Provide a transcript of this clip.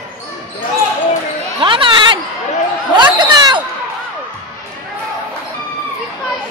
Come on! Walk him out!